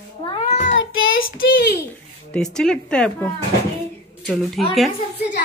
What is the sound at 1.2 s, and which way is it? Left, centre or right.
Speech, left.